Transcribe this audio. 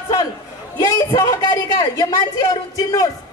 छन्। यही सहकारीका यो मान्छेहरू चिन्नुहोस्।